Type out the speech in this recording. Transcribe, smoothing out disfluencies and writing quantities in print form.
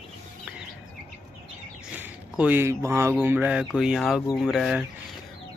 कोई वहाँ घूम रहा है, कोई यहाँ घूम रहा है।